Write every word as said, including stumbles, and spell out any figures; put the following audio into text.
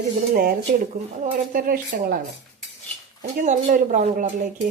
ഇതിൽ നേരത്തെ എടുക്കും. അത് ഓരോരുത്തരുടെ ഇഷ്ടങ്ങളാണ്. എനിക്ക് നല്ലൊരു ബ്രൗൺ കളറിലേക്ക്.